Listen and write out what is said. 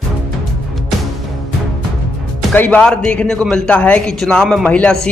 कई बार देखने को मिलता है कि चुनाव में महिला।